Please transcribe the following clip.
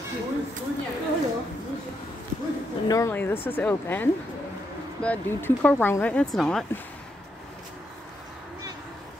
So normally this is open, but due to Corona, it's not.